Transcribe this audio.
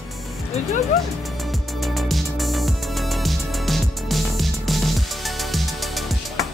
It's so good.